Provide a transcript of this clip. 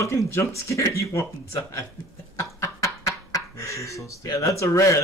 Fucking jump scare you one time. That shit's so stupid. Yeah, that's a rare.